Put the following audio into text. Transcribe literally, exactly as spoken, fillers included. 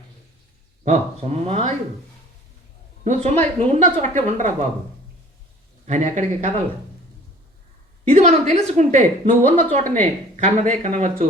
ఓ సుమ్మాయు, నువ్వు సుమ్మా, నువ్వు ఉన్న చోటే ఉండరా బాబు, ఆయన ఎక్కడికి కదల. ఇది మనం తెలుసుకుంటే నువ్వు ఉన్న చోటనే కన్నదే కనవచ్చు.